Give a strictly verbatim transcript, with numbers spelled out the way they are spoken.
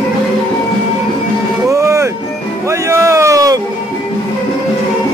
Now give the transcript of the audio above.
Oi! Ayo!